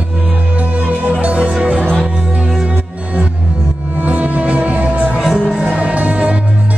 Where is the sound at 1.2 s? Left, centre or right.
Right.